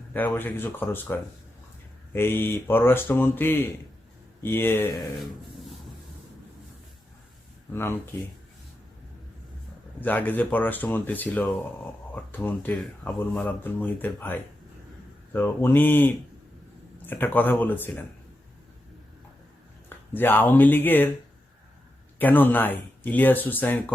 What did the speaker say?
টাকা পয়সা কিছু খরচ করেন। এই পররাষ্ট্রমন্ত্রী নাম কি, যে আগে যে পররাষ্ট্রমন্ত্রী ছিল অর্থমন্ত্রীর আবুল মাল আব্দুল মুহিতের ভাই, তো উনি একটা কথা বলেছিলেন যে আওয়ামী লীগের কেন নাই, ইলিয়াস হুসাইন।